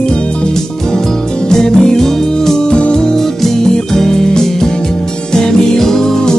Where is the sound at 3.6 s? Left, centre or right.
Centre.